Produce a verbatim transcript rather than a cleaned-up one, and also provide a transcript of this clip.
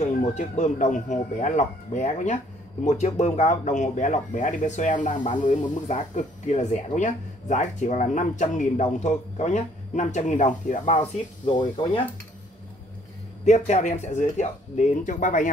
Một chiếc bơm đồng hồ bé lọc bé các nhé. Một chiếc bơm cao đồng hồ bé lọc bé thì bên shop em đang bán với một mức giá cực kỳ là rẻ các nhé. Giá chỉ còn là năm trăm nghìn đồng thôi các bác nhé. năm trăm nghìn đồng thì đã bao ship rồi các bác nhé. Tiếp theo thì em sẽ giới thiệu đến cho các bác và anh em.